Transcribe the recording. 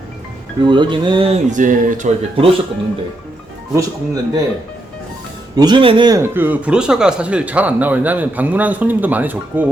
그리고 여기는 이제 저 이게 브로셔 꼽는 데인데 요즘에는 그 브로셔가 사실 잘 안 나와요. 왜냐하면 방문하는 손님도 많이 적고.